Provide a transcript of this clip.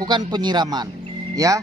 Bukan penyiraman ya.